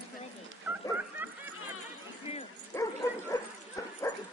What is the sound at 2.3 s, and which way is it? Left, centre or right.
Dog, left.